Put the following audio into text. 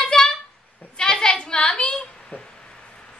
Zaza? Zaza's mommy?